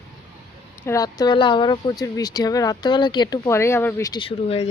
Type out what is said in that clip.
রাত্রেবেলা আবারও প্রচুর বৃষ্টি হবে। রাত্রেবেলা কি একটু পরেই আবার বৃষ্টি শুরু হয়ে যাবে।